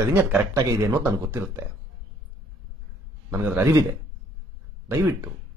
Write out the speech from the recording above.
ಇದ್ದೀನಿ, ಅದು ಕರೆಕ್ಟಾಗಿ ಇದೆ ಅನ್ನೋದು ನನಗೆ ಗೊತ್ತಿರುತ್ತೆ, ನನಗದ್ರ ಅರಿವಿದೆ. ದಯವಿಟ್ಟು.